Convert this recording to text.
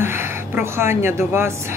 Прохання до вас.